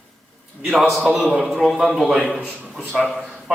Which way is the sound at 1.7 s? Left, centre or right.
Centre.